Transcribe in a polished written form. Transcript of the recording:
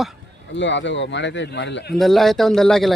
ಅಲ್ಲೋ, ಅದು ಮಾಡೈತೆ, ಇದು ಮಾಡಿಲ್ಲ. ಒಂದೆಲ್ಲ ಐತೆ, ಒಂದೆಲ್ಲ ಆಗಿಲ್ಲ.